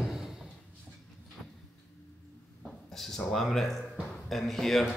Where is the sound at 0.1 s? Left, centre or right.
Centre.